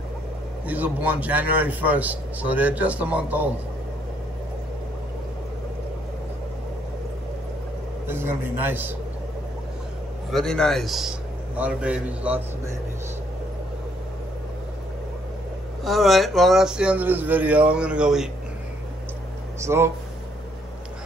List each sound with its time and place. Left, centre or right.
0.7 s a man's voice: centre
8.1 s a man's voice: centre
10.3 s a man's voice: centre
15.8 s a man's voice: centre
19.6 s a man's voice: centre